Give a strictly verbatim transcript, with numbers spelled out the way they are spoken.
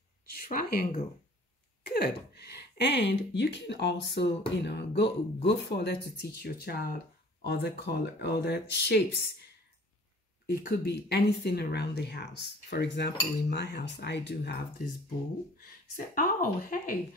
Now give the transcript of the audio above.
Triangle. Good. And you can also, you know, go, go further to teach your child other color, other shapes. It could be anything around the house. For example, in my house, I do have this bowl. Say, oh, hey,